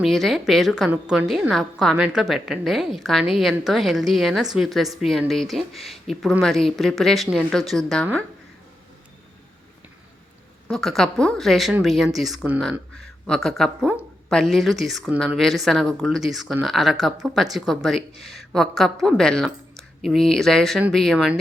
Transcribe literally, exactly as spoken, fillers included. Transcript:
మీరే పేరు కనుక్కోండి, నాకు కామెంట్లో పెట్టండి. కానీ ఎంతో హెల్దీ అయిన స్వీట్ రెసిపీ అండి ఇది. ఇప్పుడు మరి ప్రిపరేషన్ ఏంటో చూద్దామా. ఒక కప్పు రేషన్ బియ్యం తీసుకున్నాను, ఒక కప్పు పల్లీలు తీసుకున్నాను, వేరుశనగ గుళ్ళు తీసుకున్నాను, అరకప్పు పచ్చి కొబ్బరి, ఒక కప్పు బెల్లం. ఇవి రేషన్ బియ్యం అండి.